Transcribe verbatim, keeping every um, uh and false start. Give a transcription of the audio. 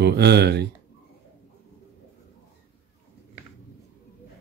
سؤالي.